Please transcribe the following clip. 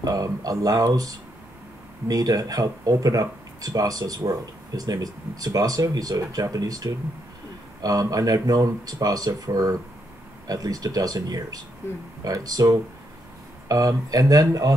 Allows me to help open up Tsubasa's world. His name is Tsubasa. He's a Japanese student. And I've known Tsubasa for at least a dozen years. Right. So, and then on